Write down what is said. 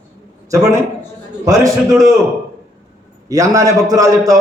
చెప్పండి, పరిశుద్ధుడు. ఈ అన్న అనే భక్తురాలు చెప్తా.